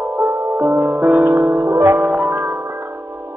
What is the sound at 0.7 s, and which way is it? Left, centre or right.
Music, centre.